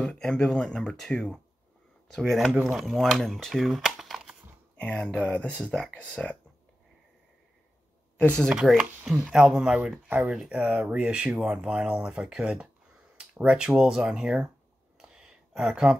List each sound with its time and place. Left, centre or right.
0.0 s speech: centre
0.9 s speech: centre
2.6 s speech: centre
4.7 s speech: centre
8.2 s speech: centre
8.7 s speech: centre
10.0 s speech: right
15.0 s a sound: centre